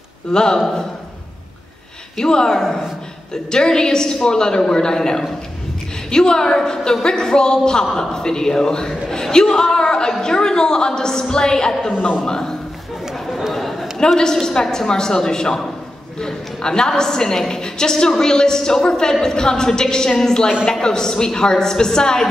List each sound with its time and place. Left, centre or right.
0.3 s speech: centre
2.2 s a woman's voice: centre
9.6 s a sound: centre
10.2 s a woman's voice: centre
13.5 s a sound: centre
13.9 s a woman's voice: centre